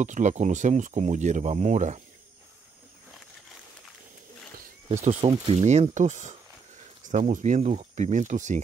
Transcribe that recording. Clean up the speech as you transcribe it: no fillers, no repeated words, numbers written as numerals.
Nosotros la conocemos como hierbamora. Estos son pimientos. Estamos viendo pimientos sin